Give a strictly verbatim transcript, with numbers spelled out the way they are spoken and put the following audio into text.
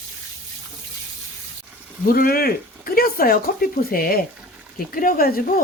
물을 끓였어요. 커피포트에 이렇게 끓여가지고.